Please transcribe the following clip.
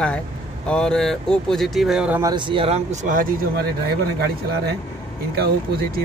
है और O positive है। और हमारे सियाराम कुशवाहा जी जो हमारे ड्राइवर हैं, गाड़ी चला रहे हैं, इनका ओ पॉजिटिव।